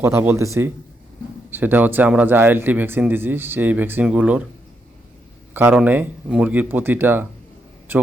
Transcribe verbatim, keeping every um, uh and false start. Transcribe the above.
কথা বলতেছি, সেটা হচ্ছে আমরা যে আইএলটি ভ্যাকসিন দিছি, সেই ভ্যাকসিনগুলোর কারণে মুরগির প্রতিটা চোখ।